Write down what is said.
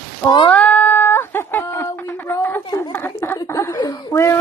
Oh! Oh, we rolled. We